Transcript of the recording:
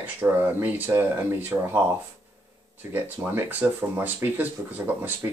Extra meter, a meter and a half to get to my mixer from my speakers, because I've got my speakers.